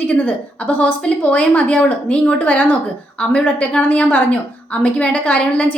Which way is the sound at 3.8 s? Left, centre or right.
Left.